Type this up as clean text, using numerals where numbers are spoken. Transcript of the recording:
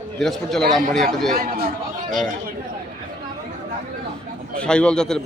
দিনাজপুর জেলার আমবাড়িহাটে যে শাহিওয়াল জাতের।